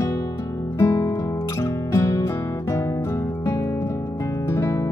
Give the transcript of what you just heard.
(no speech)